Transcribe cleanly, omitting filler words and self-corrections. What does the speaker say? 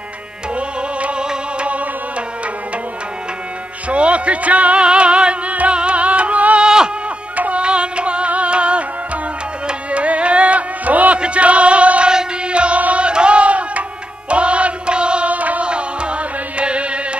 شوق چانہِ یارو پان مارے۔ شوق چانہِ یارو پان مارے۔